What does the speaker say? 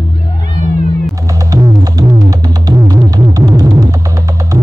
(no speech)